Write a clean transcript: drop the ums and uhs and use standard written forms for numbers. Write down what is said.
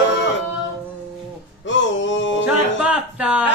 Oh. Ciabatta!